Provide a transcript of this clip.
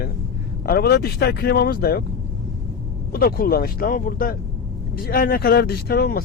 Arabada dijital klimamız da yok. Bu da kullanışlı ama burada her ne kadar dijital olmasa